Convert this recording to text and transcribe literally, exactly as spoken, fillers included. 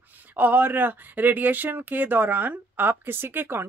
और रेडिएशन के दौरान आप किसी के।